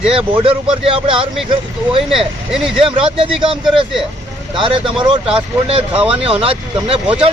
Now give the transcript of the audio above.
જે બોર્ડર ઉપર જે આપણે આર્મી હોય ને એની જેમ રાત નથી કામ કરે છે, તારે તમારો ટ્રાન્સપોર્ટને ખાવાની અનાજ તમને પહોંચાડી.